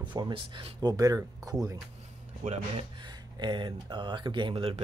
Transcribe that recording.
Performance, well, better cooling, what I meant. And I could game a little bit.